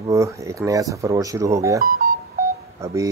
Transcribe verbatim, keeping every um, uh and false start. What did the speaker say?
अब एक नया सफ़र और शुरू हो गया। अभी।